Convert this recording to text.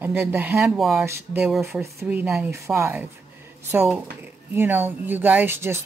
And then the hand wash, they were for $3.95. So, you know, you guys just